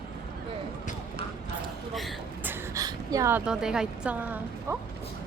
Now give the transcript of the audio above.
야, 너 내가 있잖아. 어?